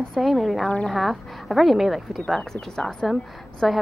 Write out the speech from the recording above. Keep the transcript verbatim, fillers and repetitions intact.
Say maybe an hour and a half. I've already made like fifty bucks, which is awesome. So I have